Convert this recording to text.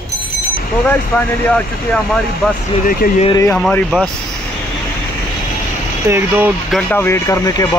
तो guys finally आ चुकी है हमारी बस। ये देखिए, ये रही हमारी बस। 1-2 घंटा वेट करने के बाद।